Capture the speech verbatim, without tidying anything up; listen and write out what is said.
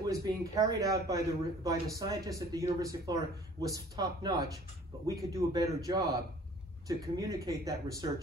Was being carried out by the, by the scientists at the University of Florida was top-notch, but we could do a better job to communicate that research.